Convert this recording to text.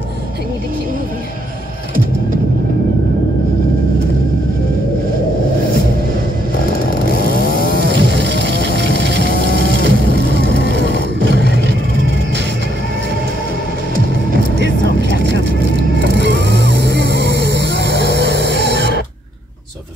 I need to keep moving. This'll catch 'em. So for